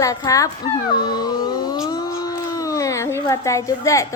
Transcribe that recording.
ล่ะครับอื้อหือพี่พอใจจุ๊บด้วย